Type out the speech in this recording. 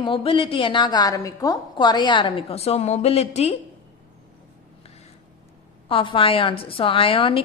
Mobility என்ன ஆக ஆரம்பிக்கும்? குறைய ஆரம்பிக்கும். So mobility of ions, so ionic.